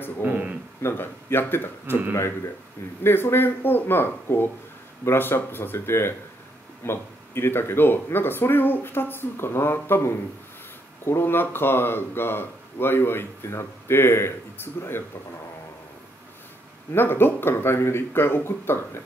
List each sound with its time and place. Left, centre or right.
0.2 s speech: right
0.8 s speech: left
1.9 s speech: right
2.1 s speech: left
16.9 s speech: left